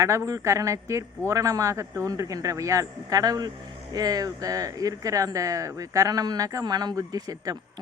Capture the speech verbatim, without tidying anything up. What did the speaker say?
கடவுள் கரணத்திற் பூரணமாக தோன்றுகின்றவையால், கடவுள் இருக்கிற அந்த கரணம்னாக்கா மனம் புத்தி சித்தம்.